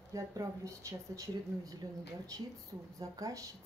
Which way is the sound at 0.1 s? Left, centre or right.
Right.